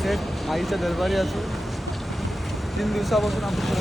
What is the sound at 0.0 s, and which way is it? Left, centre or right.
Speech, centre.